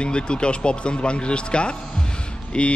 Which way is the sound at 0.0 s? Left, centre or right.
Left.